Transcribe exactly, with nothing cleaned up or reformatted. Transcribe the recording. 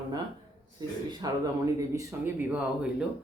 না শ্রী শ্রী সারদামণি দেবীর সঙ্গে বিবাহ হইল।